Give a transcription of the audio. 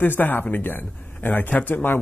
This to happen again, and I kept it in my